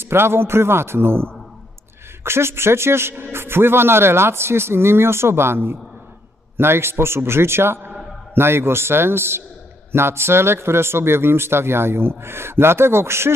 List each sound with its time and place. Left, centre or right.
0.0 s a man's voice: right